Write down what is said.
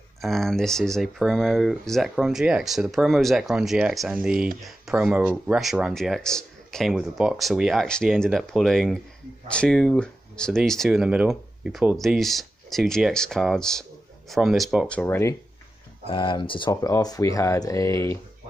And this is a promo Zekrom GX. So the promo Zekrom GX and the promo Reshiram GX came with the box. So we actually ended up pulling two, so these two in the middle. We pulled these two GX cards from this box already. To top it off, we had a